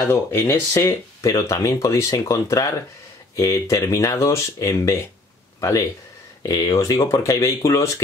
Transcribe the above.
En S, pero también podéis encontrar terminados en B, ¿vale? Os digo porque hay vehículos que